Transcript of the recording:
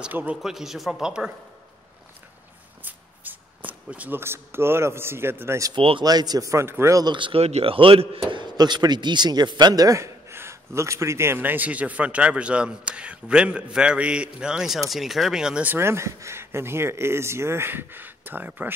Let's go real quick. Here's your front bumper, which looks good. Obviously, you got the nice fog lights. Your front grille looks good. Your hood looks pretty decent. Your fender looks pretty damn nice. Here's your front driver's rim, very nice. I don't see any curbing on this rim. And here is your tire pressure.